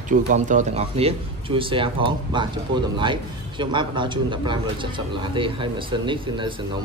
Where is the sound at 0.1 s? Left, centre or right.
Right.